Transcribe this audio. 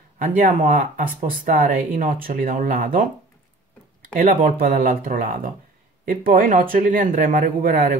Andiamo a spostare i noccioli da un lato e la polpa dall'altro lato e poi i noccioli li andremo a recuperare.